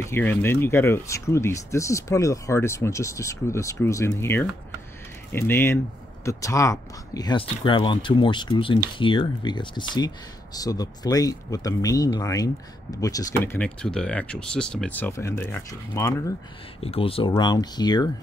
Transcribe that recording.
Here, and then you got to screw these. This is probably the hardest one, just to screw the screws in here. And then the top, it has to grab on two more screws in here, if you guys can see. So the plate with the main line, which is going to connect to the actual system itself and the actual monitor, it goes around here.